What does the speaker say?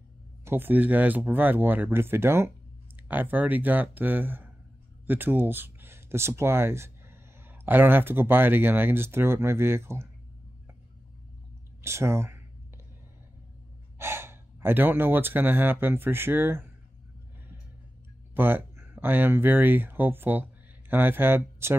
Hopefully these guys will provide water, but if they don't, I've already got the tools, the supplies. I don't have to go buy it again. I can just throw it in my vehicle. So, I don't know what's going to happen for sure, but I am very hopeful. And I've had several